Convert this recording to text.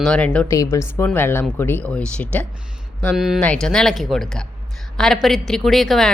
1-2 table spoon വെള്ളം കൂടി ഒഴിച്ചിട്ട് നന്നായിട്ടൊന്ന് ഇളക്കി കൊടുക്കുക. അരപ്പൊരു ഇത്തിരി കൂടിയൊക്കെ.